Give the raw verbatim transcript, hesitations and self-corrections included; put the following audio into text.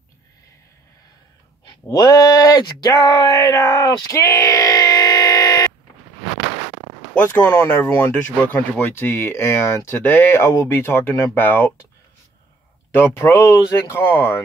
What's going on, Ski? What's going on, everyone? This your boy Country Boy T, and today I will be talking about the pros and cons.